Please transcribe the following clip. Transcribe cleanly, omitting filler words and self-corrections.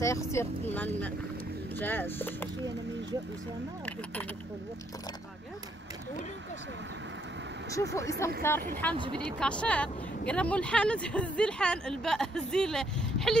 يا أختي ربطنا الدجاج. ماشي أنا من جا أسامة قلت له الوقت. شوفوا اسام قلت لها روحي الحان جيبي لي كاشير، قال لها مول الحانوت هزي الحان هزي حلي.